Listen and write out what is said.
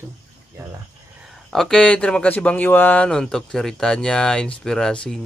Yalah. Oke, terima kasih Bang Iwan untuk ceritanya, inspirasinya.